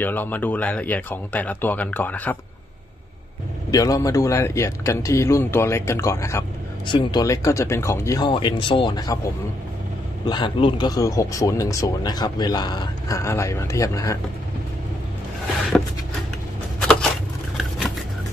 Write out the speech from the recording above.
ดี๋ยวเรามาดูรายละเอียดของแต่ละตัวกันก่อนนะครับ เดี๋ยวเรามาดูรายละเอียดกันที่รุ่นตัวเล็กกันก่อนนะครับ ซึ่งตัวเล็กก็จะเป็นของยี่ห้อ Enso นะครับผม รหัสรุ่นก็คือ 6010 นะครับ เวลาหาอะไรมาเทียบนะฮะ